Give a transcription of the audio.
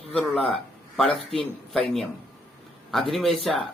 നേതൃത്വത്തിലുള്ള പലസ്തീൻ സൈന്യം അധിനിവേശ.